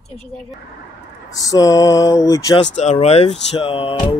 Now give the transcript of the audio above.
So we just arrived.